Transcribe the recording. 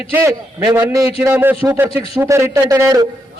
ఇచ్చి మేము అన్ని ఇచ్చినాము, super 6 super hit అంటున్నాడు.